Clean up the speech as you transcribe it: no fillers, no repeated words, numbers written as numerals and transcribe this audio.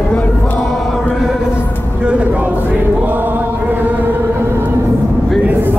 Forest to the Gulf Stream waters.